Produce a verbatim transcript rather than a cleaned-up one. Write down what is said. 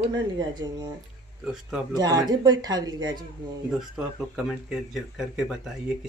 न लिया जाइए। दोस्तों आप लोग जहाजे बैठा के लिया जाइए। दोस्तों आप लोग कमेंट के करके बताइए कि।